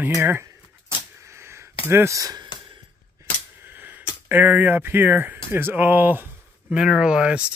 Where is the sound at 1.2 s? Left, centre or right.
Right.